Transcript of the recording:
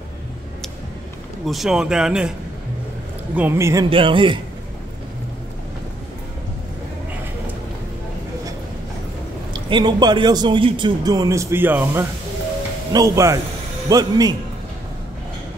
We'll Sean down there. We're gonna meet him down here. Ain't nobody else on YouTube doing this for y'all, man. Nobody but me.